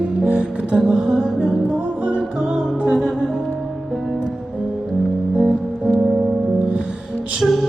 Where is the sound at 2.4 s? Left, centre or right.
Centre.